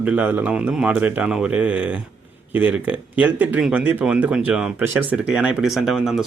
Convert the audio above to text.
ஃபுட்டில் அதிலலாம் வந்து மாடரேட்டான ஒரு இது இருக்குது. ஹெல்த் ட்ரிங்க் வந்து இப்போ வந்து கொஞ்சம் ப்ரெஷர்ஸ் இருக்குது. ஏன்னா இப்போ ரீசெண்டாக வந்து அந்த